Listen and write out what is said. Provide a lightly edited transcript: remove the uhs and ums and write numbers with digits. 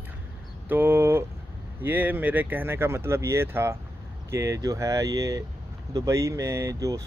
तो ये मेरे कहने का मतलब ये था कि जो है ये दुबई में जो।